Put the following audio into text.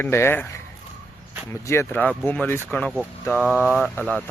ನಮ್ಮ ಅಜ್ಜಿ ಹತ್ರ ಬೂಮರ್ ಇಸ್ಕೊಳಕ್ ಹೋಗ್ತಾ ಅಲ್ಲ.